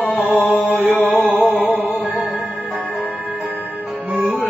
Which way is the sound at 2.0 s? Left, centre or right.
Centre.